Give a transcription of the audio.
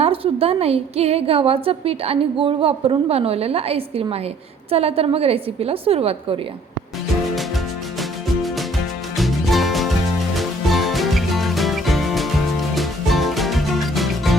सुद्धा नाही की हे गव्हाचं पीठ आणि गूळ वापरून बनवलेलं आईस्क्रीम आहे. चला तर मग रेसिपीला सुरुवात करूया.